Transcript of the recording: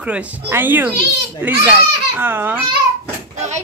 Cockroach. And you? Lizard. Oh.